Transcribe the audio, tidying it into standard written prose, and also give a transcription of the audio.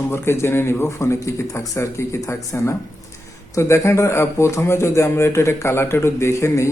সম্পর্কে জেনে নিব, ফোনে কি কি থাকছে আর কি কি থাকছে না। তো দেখেন, প্রথমে যদি আমরা এটা কালারটা একটু দেখে নিই।